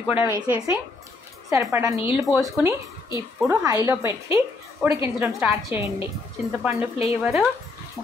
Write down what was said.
కూడా వేసేసి సరిపడా నీళ్లు పోసుకుని ఇప్పుడు హైలో పెట్టి ఉడికించడం స్టార్ట్ చేయండి. చింతపండు ఫ్లేవరు.